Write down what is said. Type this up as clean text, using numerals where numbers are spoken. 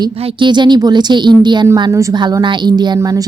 ভাই কে জানি বলেছে ইন্ডিয়ান মানুষ ভালো না, ইন্ডিয়ান মানুষ।